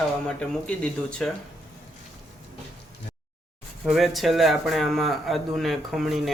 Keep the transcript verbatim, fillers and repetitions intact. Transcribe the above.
ખાવા માટે મૂકી દીધું છે. હવે છેલ્લે આપણે આમાં આદુને ખમણીને.